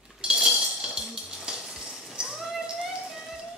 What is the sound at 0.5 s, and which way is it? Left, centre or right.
Clip-clop, centre.